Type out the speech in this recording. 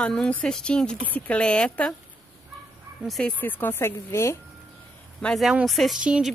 Num cestinho de bicicleta. Não sei se vocês conseguem ver. Mas é um cestinho de